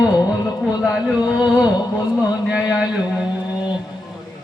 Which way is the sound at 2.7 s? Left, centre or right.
Centre.